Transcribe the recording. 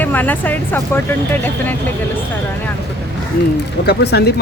మన side support ఉంటే definitely గెలుస్తారు అని అనుకుంటున్నాను. ఒకప్పుడు సందీప్.